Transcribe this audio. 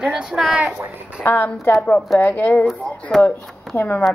Dinner tonight. Dad brought burgers for him and my